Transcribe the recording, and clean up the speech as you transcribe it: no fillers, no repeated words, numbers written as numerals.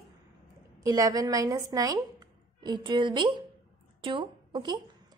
11 minus 9, it will be 2. Okay.